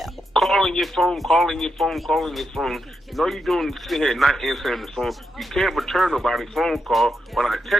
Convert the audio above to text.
Calling your phone, calling your phone, calling your phone. And all you doing is sit here and not answering the phone. You can't return nobody's phone call. When I text